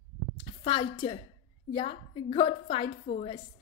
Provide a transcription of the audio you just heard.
Fighter. Yeah, God fight for us.